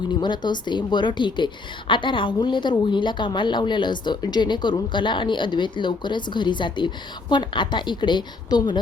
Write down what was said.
रोहिणी म्हणत असते, बरं ठीक आहे. आता राहुलने तर रोहिणीला कामाला लावलेलं असतं, जेणेकरून कला आणि अद्वैत लवकरच घरी जातील. पण आता इकडे तो म्हणत.